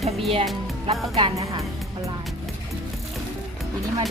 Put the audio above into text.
ทะเบียนรับประกันนะคะออนไลน์ ทีนี้มา